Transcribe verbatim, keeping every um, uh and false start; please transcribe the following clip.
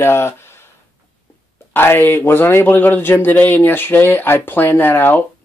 Uh, I was unable to go to the gym today and yesterday. I planned that out.